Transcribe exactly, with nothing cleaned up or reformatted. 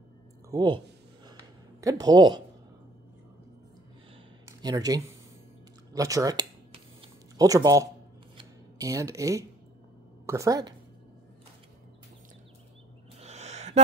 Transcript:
Cool. Good pull. Energy. Electric. Ultra Ball. And a Gryffrag.